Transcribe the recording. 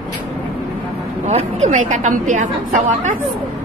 Oh, may kakampi ako sa wakas.